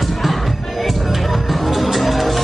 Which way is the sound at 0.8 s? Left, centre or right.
Centre.